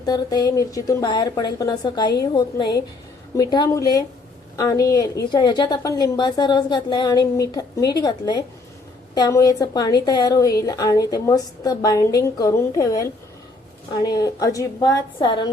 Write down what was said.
तर ते मिरचीतून बाहेर पडेल, पण असं काही होत नाही मिठामुळे. आणि याच्यात आपण लिंबाचा रस घातलाय आणि मीठ घातलंय, त्यामुळे याचं पाणी तयार होईल आणि ते मस्त बाइंडिंग करून ठेवेल आणि अजिबात सारण.